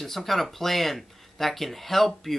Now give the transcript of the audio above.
Some kind of plan that can help you.